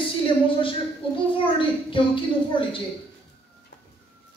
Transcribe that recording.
Silie mo zo shierei u bu vor di kehouki nu vorliecie.